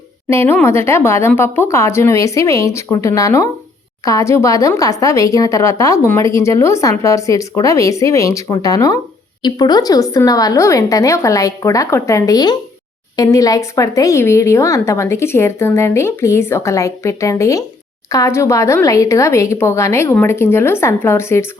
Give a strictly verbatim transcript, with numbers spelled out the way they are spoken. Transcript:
నేను మొదట బాదం పప్పు, కాజును వేసి వేయించుకుంటున్నాను. కాజు బాదం కాస్త వేగిన తర్వాత గుమ్మడి గింజలు, సన్ఫ్లవర్ సీడ్స్ కూడా వేసి వేయించుకుంటాను. ఇప్పుడు చూస్తున్న వాళ్ళు వెంటనే ఒక లైక్ కూడా కొట్టండి. ఎన్ని లైక్స్ పడితే ఈ వీడియో అంతమందికి చేరుతుందండి. ప్లీజ్ ఒక లైక్ పెట్టండి. కాజు బాదం లైట్గా వేగిపోగానే గుమ్మడి గింజలు, సన్ఫ్లవర్ సీడ్స్.